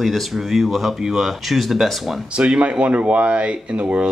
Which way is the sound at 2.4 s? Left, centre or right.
Right.